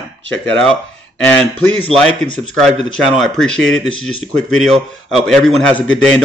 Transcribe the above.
Check that out. And please like and subscribe to the channel. I appreciate it. This is just a quick video. I hope everyone has a good day. And